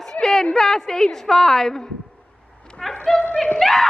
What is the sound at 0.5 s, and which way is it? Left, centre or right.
A woman's voice, centre.